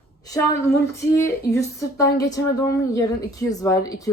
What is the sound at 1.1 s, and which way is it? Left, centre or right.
Speech, centre.